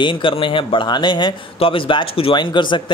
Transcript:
Gain करने हैं, बढ़ाने हैं, तो आप इस बैच को ज्वाइन कर सकते हैं।